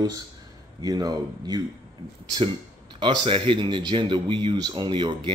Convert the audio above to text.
You know, to us at Hidden Agenda, we use only organic.